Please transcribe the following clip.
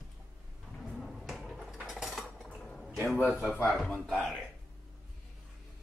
Ce învăț să faci mâncare?